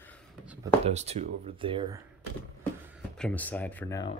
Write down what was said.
So put those two over there. Put them aside for now.